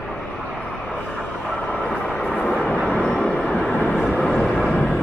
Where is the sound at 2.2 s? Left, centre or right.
Left.